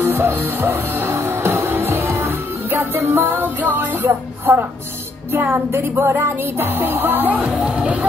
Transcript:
Yeah, got them all going. Yeah, hold on. 얀들이 보라니 다. 이거.